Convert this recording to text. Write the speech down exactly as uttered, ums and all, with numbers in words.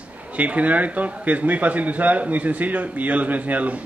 Shape Generator, que es muy fácil de usar, muy sencillo, y yo les voy a enseñar lo